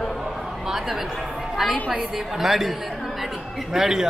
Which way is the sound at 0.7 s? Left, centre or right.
Centre.